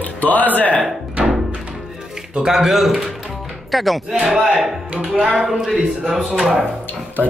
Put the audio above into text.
Tô, Zé! Tô cagando. Cagão. Zé, vai, procurar Bruno Delícia, dá no celular. Tá.